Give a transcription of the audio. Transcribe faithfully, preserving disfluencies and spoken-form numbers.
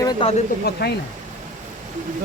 তাদের তো কথাই না।